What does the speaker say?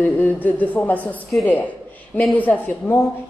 De formation scolaire. Mais nous affirmons.